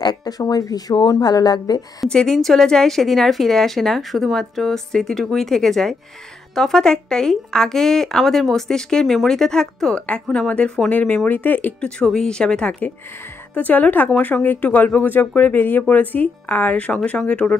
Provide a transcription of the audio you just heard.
একটা সময় ভীষণ ভালো লাগবে। যেদিন চলে যায় সেদিন আর ফিরে আসে না, শুধুমাত্র স্মৃতিটুকুই থেকে যায়। তফাৎ একটাই, আগে আমাদের মস্তিষ্কের মেমোরিতে থাকতো, এখন আমাদের ফোনের মেমোরিতে একটু ছবি হিসাবে থাকে। তো চলো ঠাকুমার সঙ্গে একটু গল্প গুজব করে বেরিয়ে পড়েছি, আর সঙ্গে সঙ্গে টোটো।